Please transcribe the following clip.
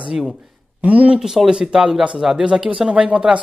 Muito solicitado, graças a Deus. Aqui você não vai encontrar